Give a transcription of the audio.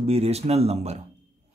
Be rational number.